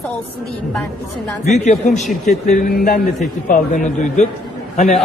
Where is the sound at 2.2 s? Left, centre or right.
Left.